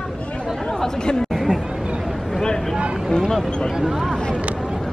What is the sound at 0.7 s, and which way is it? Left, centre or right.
Chatter, centre.